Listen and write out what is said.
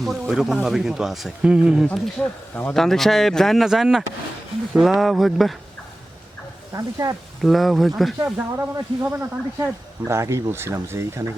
ওইরকম ভাবে কিন্তু আছে। তান্ত্রিক সাহেব যান না, যান না। আল্লাহু আকবার, আল্লাহু আকবার। যাওয়াটা মনে হয় ঠিক হবে না তান্ত্রিক সাহেব। আমরা আগেই বলছিলাম যে এইখানে।